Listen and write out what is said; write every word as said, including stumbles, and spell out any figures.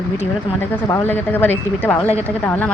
ভিডিওটা তোমাদের কাছে ভালো লেগে থাকে বা রেসিপিটা ভালো লেগে থাকে, তাহলে আমার।